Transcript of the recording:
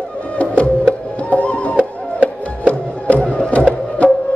(no speech)